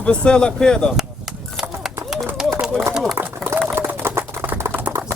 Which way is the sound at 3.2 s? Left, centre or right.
Right.